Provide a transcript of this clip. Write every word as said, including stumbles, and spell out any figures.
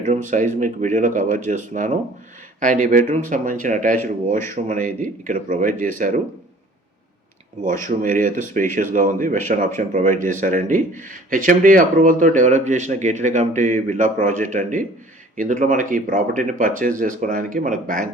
Bedroom size మీకు వీడియోలో cover చేస్తున్నాను. అండ్ ఈ బెడ్రూమ్కి సంబంధించిన అటాచ్డ్ వాష్రూమ్ అనేది ఇక్కడ ప్రొవైడ్ చేశారు. వాష్రూమ్ ఏరియా అయితే స్పేషియస్గా ఉంది. Western option provide చేశారండి. హెచ్ఎండిఏ అప్రూవల్తో డెవలప్ చేసిన gated community villa project అండి. ఇందులో మనకి ఈ ప్రాపర్టీని పర్చేస్ చేసుకోవడానికి మనకు బ్యాంక్.